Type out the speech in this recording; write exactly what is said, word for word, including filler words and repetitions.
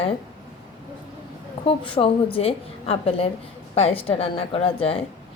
খুব সহজে আপেলের পায়েসটা রান্না করা যায়।